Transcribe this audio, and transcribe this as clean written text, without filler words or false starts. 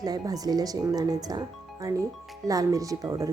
भाजलेल्या शेंगदाण्याचा आणि लाल मिरची पावडर.